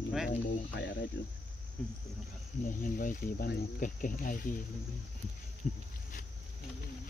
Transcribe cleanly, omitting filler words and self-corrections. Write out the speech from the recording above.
Mẹ. Phải ở đây. Này, hiện vậy chỉ ban keh keh đai ki.